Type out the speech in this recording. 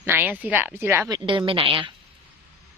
ไหนอะศิระศิระเดินไปไหนอะ?